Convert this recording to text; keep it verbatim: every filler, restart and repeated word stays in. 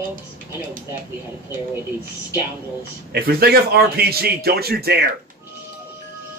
I know exactly how to clear away these scoundrels. If you think of R P G, don't you dare!